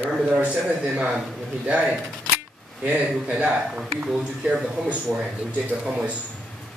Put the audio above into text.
Remember that our seventh Imam, when he died, he had wukala, or people who took care of the homeless for him. They would take the homeless.